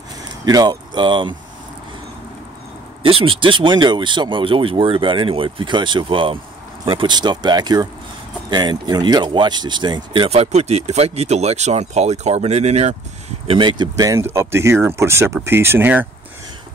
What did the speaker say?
You know, this window was something I was always worried about anyway, because of when I put stuff back here, and you know, you got to watch this thing. And if I can get the Lexan polycarbonate in there and make the bend up to here and put a separate piece in here,